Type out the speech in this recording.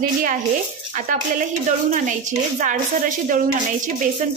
आहे. आता आपल्याला ही दळून आणायची आहे, जाडसर अशी दळून आणायची. बेसन.